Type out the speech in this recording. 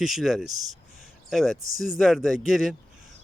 Kişileriz. Evet, sizler de gelin.